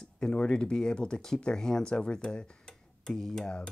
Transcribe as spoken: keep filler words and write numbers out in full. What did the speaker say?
In order to be able to keep their hands over the, the uh,